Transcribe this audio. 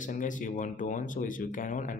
Guys, you want to on, so guys you can on. And